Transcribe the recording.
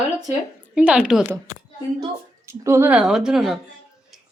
ভালো লাগছে। কিন্তু আরেকটু হতো। কিন্তু একটু হতো না, আমার জন্য না।